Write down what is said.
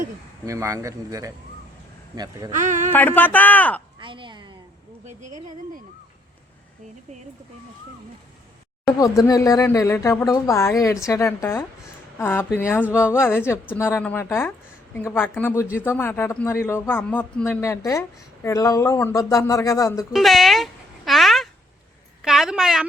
మీ మామగారి ఇంటి దగ్గరే, మీ అత్తగారు. పడిపోతా. ఆయన రూపేజీ గారు కదండి, ఆయన పేరు ఇంకో పేరు మర్చిపోయాను. పొద్దున్న వెళ్ళారండి. వెళ్ళేటప్పుడు బాగా ఏడ్చాడంట పినియాస్ బాబు, అదే చెప్తున్నారనమాట. ఇంకా పక్కన బుజ్జితో మాట్లాడుతున్నారు. ఈ లోపు అమ్మ వస్తుందండి అంటే ఇళ్లల్లో ఉండొద్దు అన్నారు కదా, అందుకు. కాదు మా అమ్మ.